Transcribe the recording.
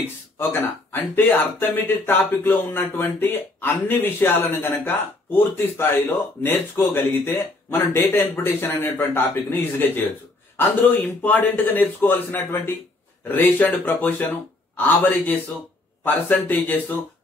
ఓకేనా? అంటే arithmetic topic లో ఉన్నటువంటి అన్ని విషయాలను గనక పూర్తి స్థాయిలో నేర్చుకోగలిగితే మనం డేటా ఇంటర్ప్రిటేషన్ అనేటువంటి టాపిక్ ని ఈజీగా చేయొచ్చు. అందులో ఇంపార్టెంట్ గా నేర్చుకోవాల్సినటువంటి ratio and proportion, averages, percentages,